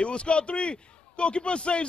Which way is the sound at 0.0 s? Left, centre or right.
Left.